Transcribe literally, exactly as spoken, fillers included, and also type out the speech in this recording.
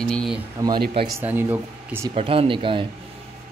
नहीं है हमारी पाकिस्तानी लोग, किसी पठान ने कहा है।